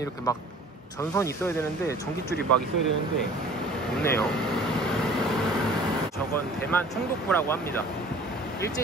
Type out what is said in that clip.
이렇게 막 전선이 있어야 되는데 전기줄이 막 있어야 되는데 없네요. 저건 대만 총독부라고 합니다. 일제.